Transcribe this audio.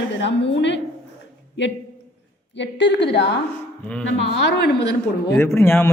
இருக்குதுடா. 3 8 8 இருக்குதுடா. நம்ம 6 என்னமோ தானே போடுவோம். இது எப்படி ஞாபகம்?